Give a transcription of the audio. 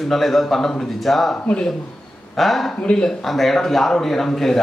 உன்னால ஏதாவது பண்ண முடிஞ்சிச்சா? முடியலம்மா. முடியல. அந்த இடம் யாருடைய இடம் கேளுங்க.